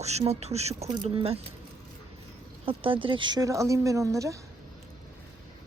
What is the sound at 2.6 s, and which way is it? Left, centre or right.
A woman's voice, centre.